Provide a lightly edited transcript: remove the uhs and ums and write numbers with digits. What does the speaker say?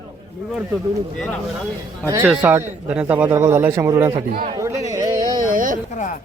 860 धन्याचा बाजारभाव झाला 100 जोड्यांसाठी.